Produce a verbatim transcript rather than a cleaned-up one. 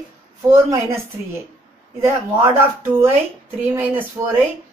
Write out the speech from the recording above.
four minus three i. இதை mod of two i three minus four i.